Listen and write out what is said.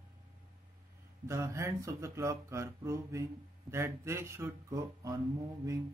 The hands of the clock are proving that they should go on moving.